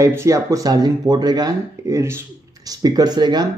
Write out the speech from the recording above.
Type C आपको charging port रहेगा, speakers रहेगा।